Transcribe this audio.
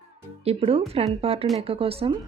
ఇప్పుడు front part neck కోసం.